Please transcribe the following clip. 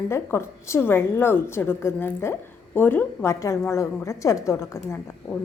കുറച്ച് വെള്ളം ഒഴിച്ചെടുക്കുന്നുണ്ട്. ഒരു വറ്റൽമുളകും കൂടെ ചേർത്ത് കൊടുക്കുന്നുണ്ട്.